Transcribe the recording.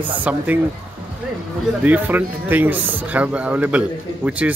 Something different things have available, which is.